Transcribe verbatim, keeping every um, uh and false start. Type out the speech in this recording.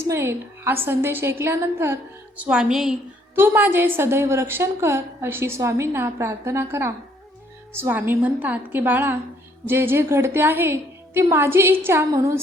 मिळेल. हा संदेश ऐकल्यानंतर स्वामी, तू माझे सदैव रक्षण कर अशी स्वामींना प्रार्थना करा. स्वामी म्हणतात की बाळा, जे जे घडते आहे ती माझी इच्छा म्हणून.